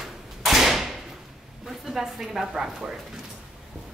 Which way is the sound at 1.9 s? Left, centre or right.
Centre.